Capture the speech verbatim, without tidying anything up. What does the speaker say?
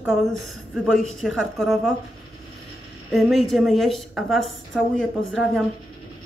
Wyboiście hardkorowo. My idziemy jeść, a Was całuję, pozdrawiam.